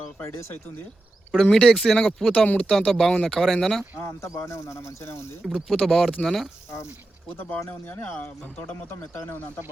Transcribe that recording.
5 days అవుతుంది. ఇప్పుడు మీటెక్స్ అయినాక పూత ముడత అంతా బాగుందా? కవర్ అయిందనా? అంతా బాగానే ఉంది అన్న, మంచిగానే ఉంది. ఇప్పుడు పూత బాగా పడుతుందనా? పూత బాగానే ఉంది కానీ తోట మొత్తం మెత్తగానే ఉంది, అంతా.